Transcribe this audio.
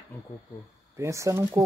Um cocô. Pensa num cocô.